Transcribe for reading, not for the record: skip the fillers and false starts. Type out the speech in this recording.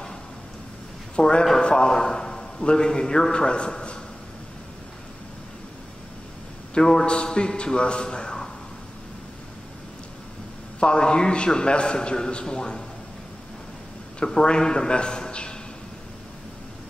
Forever, Father, living in your presence. Dear Lord, speak to us now. Father, use your messenger this morning to bring the message.